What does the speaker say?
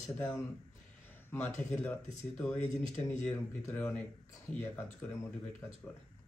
সাথে এখন মাঠে খেলতে পারতেছি, তো এই জিনিসটা নিজের ভিতরে অনেক ইয়ে কাজ করে, মোটিভেট কাজ করে।